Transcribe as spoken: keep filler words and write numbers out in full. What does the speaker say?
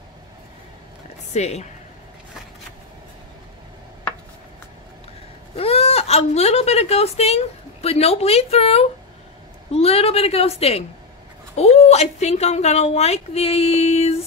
Let's see. Uh, a little bit of ghosting, but no bleed through. Little bit of ghosting. Oh, I think I'm gonna like these.